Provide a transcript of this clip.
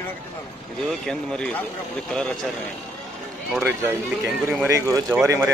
ಇದು ಕೆಂದ್ ಮರಿ, ಇದು ಕಲರ್ ಹಚ್ಚಾರ ನೋಡ್ರಿ. ಇಲ್ಲಿ ಕೆಂಗುರಿ ಮರಿಗೂ ಜವಾರಿ ಮರಿ.